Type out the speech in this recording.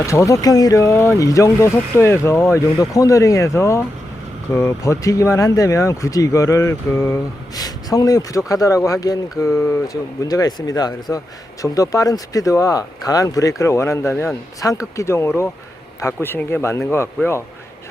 저속형 휠은 이 정도 속도에서 이 정도 코너링에서 버티기만 한다면 굳이 이거를 성능이 부족하다라고 하기엔 좀 문제가 있습니다. 그래서 좀 더 빠른 스피드와 강한 브레이크를 원한다면 상급 기종으로 바꾸시는 게 맞는 것 같고요.